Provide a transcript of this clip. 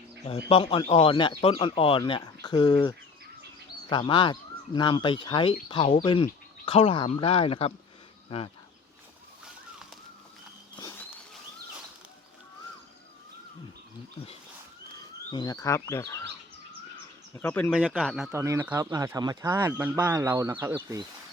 ป้องอ่อนๆเนี่ยต้นอ่อนๆเนี่ยคือ สามารถนำไปใช้เผาเป็นข้าวหลามได้นะครับ นี่นะครับเดี๋ยว นี่ก็เป็นบรรยากาศนะตอนนี้นะครับธรรมชาติบ้านๆเรานะครับ FC